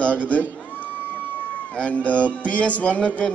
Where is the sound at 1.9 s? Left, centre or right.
Left.